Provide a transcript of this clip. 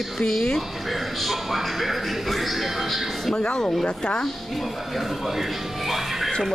Pi. Manga longa, tá? Deixa eu